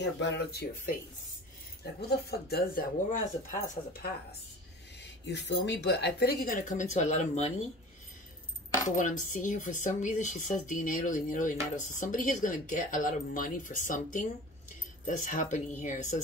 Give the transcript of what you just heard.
Have brought it up to your face. Like, who the fuck does that? Whoever has a past has a past. You feel me? But I feel like you're going to come into a lot of money. For what I'm seeing here, for some reason, she says dinero, dinero, dinero. So somebody here is going to get a lot of money for something that's happening here. So